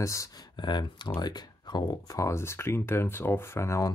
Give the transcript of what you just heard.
Like how fast the screen turns off and on.